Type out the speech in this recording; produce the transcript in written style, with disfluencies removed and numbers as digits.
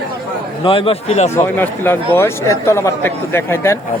9 মাস plus. 9 মাস plus বয়স। এর তলাবারটা একটু দেখাই দেন।